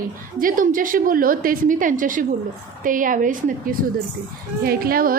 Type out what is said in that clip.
जे तुमच्याशी बोललो तेच मी त्यांच्याशी बोललो. ते यावेळेस नक्की सुधारतील. हे ऐकल्यावर.